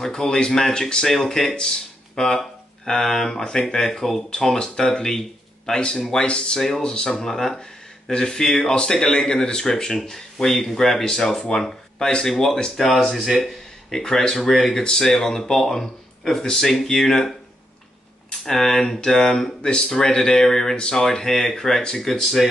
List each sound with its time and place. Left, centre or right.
0.0 s speech: centre
12.7 s speech: centre
14.8 s speech: centre
18.4 s speech: centre
21.0 s speech: centre